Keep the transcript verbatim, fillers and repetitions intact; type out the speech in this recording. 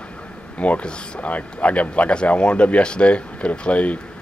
More 'cause I, I got, like I said, I warmed up yesterday. I could have played.